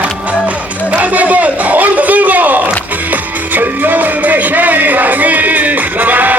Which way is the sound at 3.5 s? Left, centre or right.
Right.